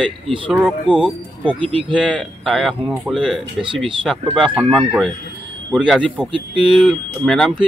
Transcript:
ঈশ্বৰতকৈও প্ৰকৃতিকহে টাই আহোমসকলে বেছি বিশ্বাস কৰে বা সন্মান কৰে। গতিকে আজি প্ৰকৃতিৰ মেডামফি।